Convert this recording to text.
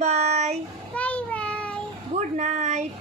Bye. Bye bye. Good night.